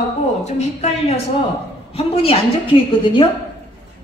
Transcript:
좀 헷갈려서 한 분이 안 적혀 있거든요.